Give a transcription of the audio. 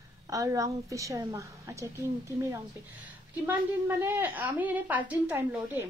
ৰংপি শৰ্মা, আচ্ছা, কিমি ৰংপি। কিমান দিন মানে আমি এনেই 5 দিন টাইম লওঁ দেই।